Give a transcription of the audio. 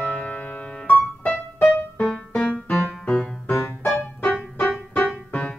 (no speech)